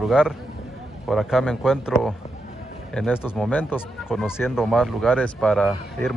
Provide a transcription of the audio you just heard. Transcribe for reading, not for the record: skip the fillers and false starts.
Lugar. Por acá me encuentro en estos momentos conociendo más lugares para ir.